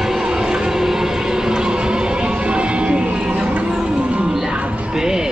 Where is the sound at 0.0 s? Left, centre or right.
Centre.